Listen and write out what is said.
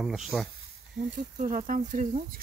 Нашла. Вон тут тоже, а там три зонтик.